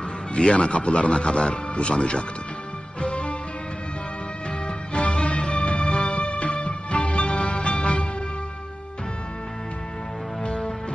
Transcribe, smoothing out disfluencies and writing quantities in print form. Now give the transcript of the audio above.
Viyana kapılarına kadar uzanacaktı.